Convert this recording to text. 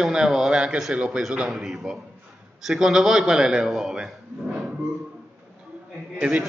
Un errore, anche se l'ho preso da un libro. Secondo voi qual è l'errore?